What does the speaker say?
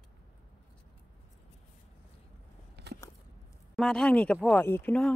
มาทางนี้ก็พ้ออีกพี่น้อง